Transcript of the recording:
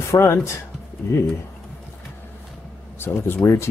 Front, ew. Does that look as weird to